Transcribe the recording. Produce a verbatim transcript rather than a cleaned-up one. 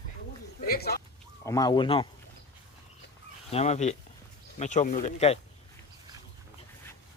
ออกมาวุ่นเฮา เนี่ยมาพี่ มาชมดูใกล้ๆ